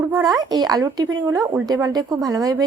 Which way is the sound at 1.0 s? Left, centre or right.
Right.